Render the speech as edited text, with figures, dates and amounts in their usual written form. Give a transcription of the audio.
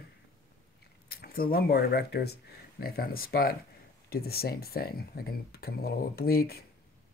The lumbar erectors, and I found a spot, do the same thing. I can become a little oblique.